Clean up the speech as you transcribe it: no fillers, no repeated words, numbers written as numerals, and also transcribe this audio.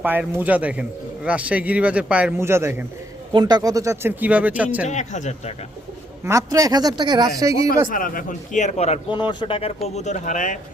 পায়ের মোজা দেখেন, রাজশাহী গিরিবাজের পায়ের মোজা দেখেন। কোনটা কত চাচ্ছেন, কিভাবে চাচ্ছেন? 1000 টাকা। মাত্র 1000 টাকায় রাজশাহী গিরিবাজ। খারাপ, এখন কি আর করার, 1500 টাকার কবুতর হারায়।